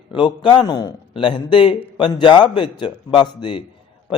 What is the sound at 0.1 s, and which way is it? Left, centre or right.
A man's voice, centre.